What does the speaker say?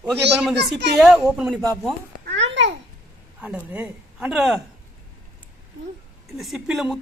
Okay, இப்போ நம்ம இந்த சிப்பியை ஓப்பன் பண்ணி பார்ப்போம். ஆண்டவரே, ஆண்டரா, இந்த சிப்பியில்.